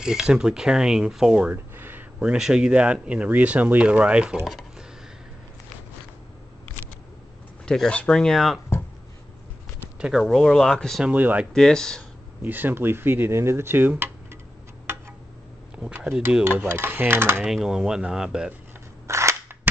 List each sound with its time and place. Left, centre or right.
0.0 s speech: centre
1.5 s a sound: right
2.2 s speech: centre
4.5 s a sound: centre
7.6 s speech: centre
9.8 s a sound: centre
10.1 s speech: centre
11.1 s speech: centre
11.5 s speech: centre
12.4 s speech: right
16.3 s speech: centre
16.6 s speech: right
17.4 s speech: centre
19.0 s cap gun: right